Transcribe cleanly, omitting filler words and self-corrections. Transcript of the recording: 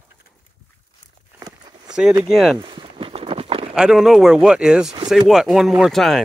Say it again. I don't know where what is. Say what one more time.